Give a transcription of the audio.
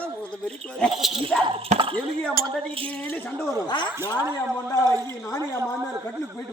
எனக்கு என் பொண்டாட்டிக்கு டெய்லி சண்டை வரும். நானும் என் பொண்டா இது நானும் என் மாமியார் கட்டிலுக்கு போயிட்டு.